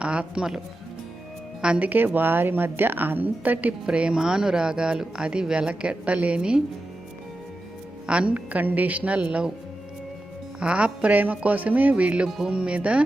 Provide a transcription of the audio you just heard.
ఆత్మలు. అందుకే వారి మధ్య అంతటి ప్రేమానురాగాలు, అది వెలకెట్టలేని అన్కండిషనల్ లవ్. ఆ ప్రేమ కోసమే వీళ్ళు భూమి మీద.